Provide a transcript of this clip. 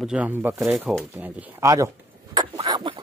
जो हम बकरे खोलते हैं जी, आ जाओ।